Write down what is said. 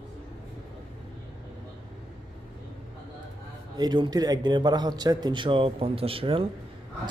এই রুমটির একদিনের ভাড়া হচ্ছে 350 রিয়াল।